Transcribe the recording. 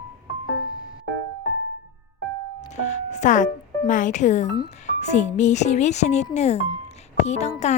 สัตว์ หมายถึง สิ่งมีชีวิตชนิดหนึ่ง ที่ต้องการ